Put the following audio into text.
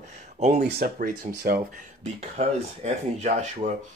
Only separates himself because Anthony Joshua